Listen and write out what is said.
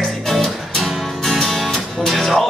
Which is all.